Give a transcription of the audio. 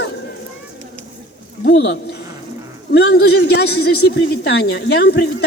Було. Ми вам дуже вдячні за всі привітання. Я вам привітання.